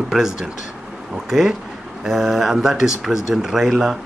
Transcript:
President, okay? And that is President Raila.